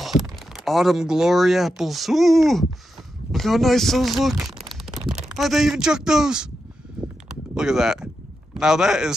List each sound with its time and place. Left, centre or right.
0.0 s speech: centre
7.5 s speech: centre